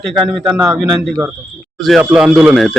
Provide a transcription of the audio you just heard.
ठिकाणी मी त्यांना विनंती करतो. जे आपलं आंदोलन आहे.